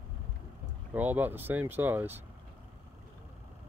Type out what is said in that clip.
They're all about the same size.